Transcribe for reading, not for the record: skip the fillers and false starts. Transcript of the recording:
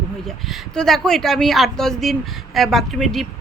হয়ে যায়। তো দেখো এটা আমি 8-10 দিন বাথরুমে ডিপ।